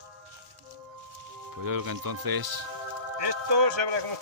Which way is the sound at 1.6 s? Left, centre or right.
Right.